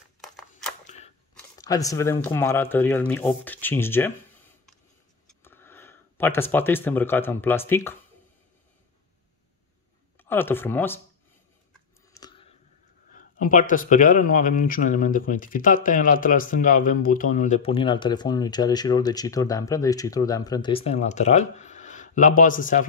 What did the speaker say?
Haideți să vedem cum arată Realme 8 5G. Partea spate este îmbrăcată în plastic. Arată frumos. În partea superioară nu avem niciun element de conectivitate. În lateral stânga avem butonul de pornire al telefonului, ce are și rol de cititor de amprentă, deci cititorul de amprentă este în lateral. La bază se află